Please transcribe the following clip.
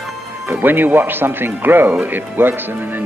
But when you watch something grow, it works in an